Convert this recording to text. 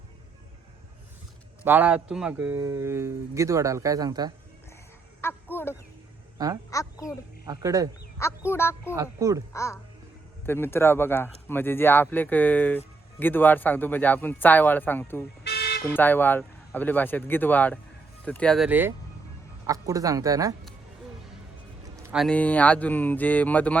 बाळा, तुम्हाला गिदवाडाला काय सांगता? आकूड. हा? आकूड. आकड. आकूड, आकूड. आकूड. आ. तर मित्रा बघा, म्हणजे जे आपले गिदवाड सांगतो, म्हणजे आपण चायवाड सांगतो, कोण चायवाड, आपल्या भाषेत गिदवाड, तर त्या झाले आकूड सांगताय ना. आणि अजून जे मधमा.